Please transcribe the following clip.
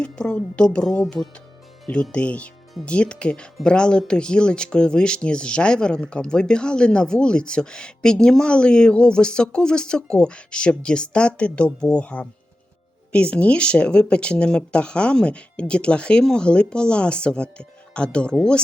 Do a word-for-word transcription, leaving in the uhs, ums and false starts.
Про добробут людей. Дітки брали ту гілочку вишні з жайворонком, вибігали на вулицю, піднімали його високо-високо, щоб дістати до Бога. Пізніше випеченими птахами дітлахи могли поласувати, а дорослі